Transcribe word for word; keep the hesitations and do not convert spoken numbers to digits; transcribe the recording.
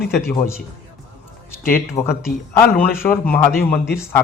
થતી હોય છે. સ્ટેટ વખતથી આ લુણેશ્વર મહાદેવ મંદિર સ્થાપિત.